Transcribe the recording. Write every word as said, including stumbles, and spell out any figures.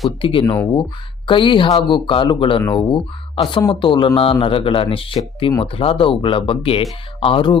ಕುತ್ತಿಗೆ ನೋವು, ಕೈ ಹಾಗೂ ಕಾಲುಗಳ ನೋವು, ಅಸಮತೋಲನ, ನರಗಳ ನಿಶ್ಶಕ್ತಿ ಮೊದಲಾದವುಗಳ ಬಗ್ಗೆ ಆರೋಗ್ಯ.